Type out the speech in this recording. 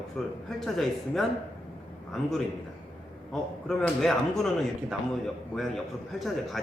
옆으로 펼쳐져 있으면 암그루입니다. 그러면 왜 암그루는 이렇게 나무 모양이 옆으로 펼쳐져?